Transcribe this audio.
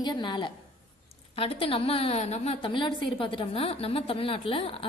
இங்கே மேலே. அடுத்து நம்ம தமிழ்நாடு சைடு பார்த்துட்டோம்னா நம்ம தமிழ்நாட்டில்.